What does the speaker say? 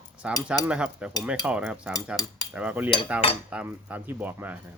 3 ชั้นนะครับ แต่ผมไม่เข้านะครับ3ชั้น แต่ว่าก็เรียงตามที่บอกมานะครับ